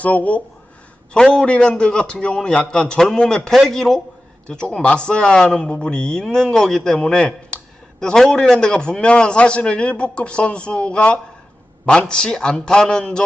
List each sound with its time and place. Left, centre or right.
0.0 s speech: left
1.1 s a man's voice: centre
4.4 s a man's voice: centre